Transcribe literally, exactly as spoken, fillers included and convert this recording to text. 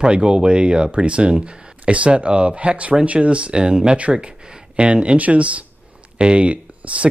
Probably go away uh, pretty soon. A set of hex wrenches in metric and inches, a six.